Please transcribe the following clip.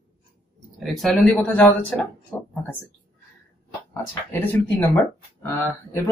Epsilon দিয়ে কোথাও যাওয়া যাচ্ছে না, তো ফাঁকা সেট। আচ্ছা, এটা ছিল 3 নাম্বার। এরপর।